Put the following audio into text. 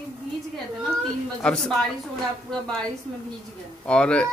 भीज गए थे ना 3 बजे अब से बारिश हो रहा है, पूरा बारिश में भीज गए। और।